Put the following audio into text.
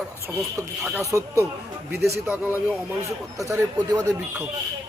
সমস্ত কিছু থাকা সত্ত্বেও বিদেশি তকমা লাগিয়ে অমানসিক অত্যাচারের প্রতিবাদে বিক্ষোভ।